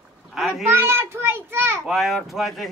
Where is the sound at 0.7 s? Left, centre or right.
Right.